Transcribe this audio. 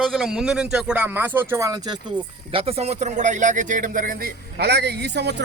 రోజుల ముందు నుంచే కూడా మాసోత్సవాలను చేస్తూ గత సంవత్సరం కూడా ఇలాగే చేయడం జరిగింది. అలాగే ఈ సంవత్సరం.